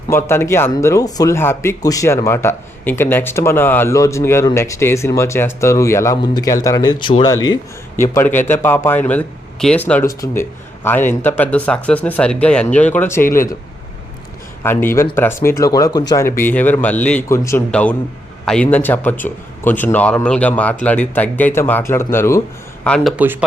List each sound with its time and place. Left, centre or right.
0.1 s speech: centre
13.2 s speech: left
14.6 s a man's voice: centre